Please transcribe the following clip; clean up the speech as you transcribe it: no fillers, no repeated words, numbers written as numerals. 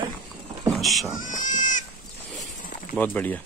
माशाअल्लाह, बहुत बढ़िया।